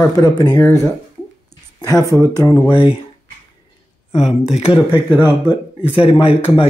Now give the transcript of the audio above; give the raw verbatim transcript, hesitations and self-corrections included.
Carpet up in here, got half of it thrown away. Um, they could have picked it up, but he said he might come back.